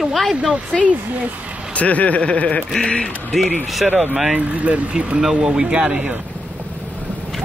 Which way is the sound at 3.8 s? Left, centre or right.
Right.